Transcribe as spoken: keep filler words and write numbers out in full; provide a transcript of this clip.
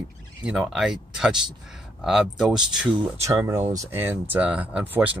You know, I touched uh, those two terminals, and uh, unfortunately.